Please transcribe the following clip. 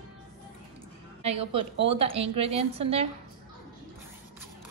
I go put all the ingredients in there.